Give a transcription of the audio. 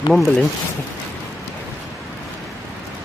Mumbling.